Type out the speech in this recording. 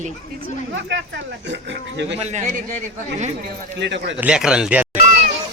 लेकरांना द्या.